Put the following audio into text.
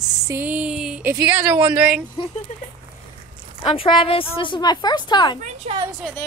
See, if you guys are wondering, I'm Travis. This is my first time. My friend Travis right there.